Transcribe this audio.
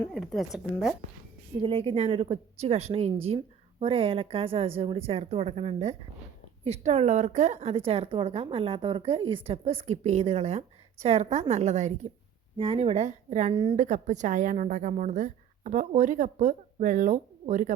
എടുത്ത് വെച്ചിട്ടുണ്ട്. ഇതിലേക്ക് ഞാനൊരു കൊച്ചു കഷ്ണം ഇഞ്ചിയും ഒരു ഏലക്കായ ചതച്ചതും കൂടി ചേർത്ത് കൊടുക്കുന്നുണ്ട്. ഇഷ്ടമുള്ളവർക്ക് അത് ചേർത്ത് കൊടുക്കാം, അല്ലാത്തവർക്ക് ഈ സ്റ്റെപ്പ് സ്കിപ്പ് ചെയ്ത് കളയാം. ചേർത്താൽ നല്ലതായിരിക്കും. ഞാനിവിടെ 2 കപ്പ് ചായയാണ് ഉണ്ടാക്കാൻ പോണത്. അപ്പോൾ 1 കപ്പ് വെള്ളവും 1 കപ്പ്